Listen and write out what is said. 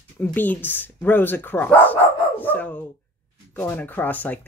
beads rows across. So going across like